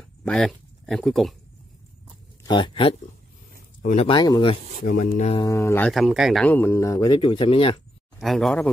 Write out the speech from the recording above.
Ba em cuối cùng. Rồi hết. Rồi mình hết máy nha mọi người. Rồi mình lại thăm cái đẳng của mình quay tiếp cho mình xem nữa nha. À, đó đó.